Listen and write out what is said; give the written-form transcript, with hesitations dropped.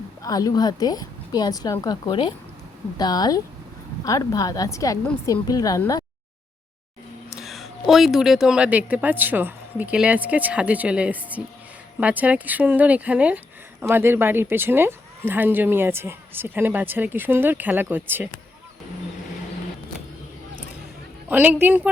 আলু ভাতে পেঁয়াজ লঙ্কা করে ডাল আর ভাত। আজকে একদম সিম্পল রান্না। ওই দূরে তোমরা দেখতে পাচ্ছ, বিকেলে আজকে ছাদে চলে এসেছি। বাচ্চারা কি সুন্দর, এখানে আমাদের বাড়ির পেছনে ধান জমি আছে, সেখানে বাচ্চারা কি সুন্দর খেলা করছে। অনেক দিন পর।